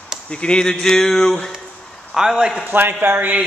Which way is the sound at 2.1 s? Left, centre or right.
Centre.